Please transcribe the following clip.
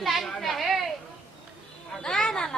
না না।